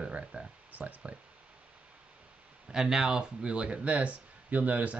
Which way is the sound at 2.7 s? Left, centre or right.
Centre.